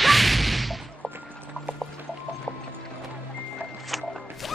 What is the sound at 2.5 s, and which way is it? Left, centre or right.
Music, centre.